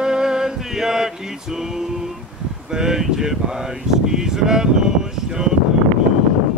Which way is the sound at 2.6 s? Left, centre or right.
Centre.